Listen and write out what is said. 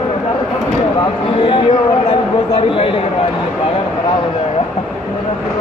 वापसी ले लियो वरना भी बहुत सारी फाइटें करवा ली, पागल खराब हो जाएगा।